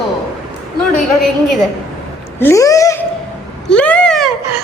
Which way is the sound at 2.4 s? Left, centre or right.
Centre.